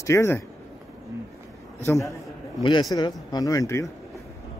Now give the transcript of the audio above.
Stairs हैं। अच्छा मुझे ऐसे लगा था, हाँ नो एंट्री ना।